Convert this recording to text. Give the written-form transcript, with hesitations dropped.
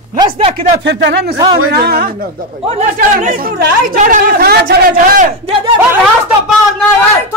نسدا کدے پھردا نا، نسا۔ کوئی نہیں نسدا بھائی۔ او نسدا نہیں، توں رہ۔ چڑھ نسا چھڑے جا۔ دے دے۔ او راستہ باہر نہ آیا۔